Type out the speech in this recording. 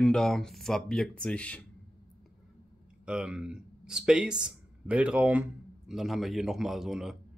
Da verbirgt sich Space, Weltraum. Und dann haben wir hier nochmal so eine.